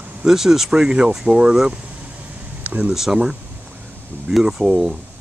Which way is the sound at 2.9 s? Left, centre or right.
Centre.